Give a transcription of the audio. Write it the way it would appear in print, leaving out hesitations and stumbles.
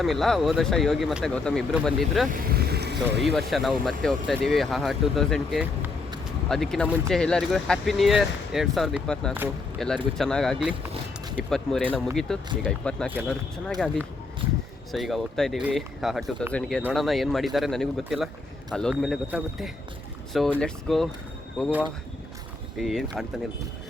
ಇಲ್ಲ, ಹೋದ ವರ್ಷ ಯೋಗಿ ಮತ್ತು ಗೌತಮ್ ಇಬ್ಬರು ಬಂದಿದ್ದರು. ಸೊ ಈ ವರ್ಷ ನಾವು ಮತ್ತೆ ಹೋಗ್ತಾ ಇದ್ದೀವಿ ಹಾಹಾ 2000ಗೆ. ಅದಕ್ಕಿಂತ ಮುಂಚೆ ಎಲ್ಲರಿಗೂ happy new year. 2024 ಎಲ್ಲರಿಗೂ ಚೆನ್ನಾಗಾಗಲಿ. 23 ಏನೋ ಮುಗೀತು, ಈಗ 24 ಎಲ್ಲರೂ ಚೆನ್ನಾಗಾಗಲಿ. ಸೊ ಈಗ ಹೋಗ್ತಾ ಇದ್ದೀವಿ ಹಾಹಾ 2000ಗೆ. ನೋಡೋಣ ಏನು ಮಾಡಿದ್ದಾರೆ, ನನಗೂ ಗೊತ್ತಿಲ್ಲ, ಅಲ್ಲೋದ್ಮೇಲೆ ಗೊತ್ತಾಗುತ್ತೆ. So let's go, ಹೋಗುವ. ಏನು ಕಾಣ್ತಾನೆ ಇಲ್ಲ.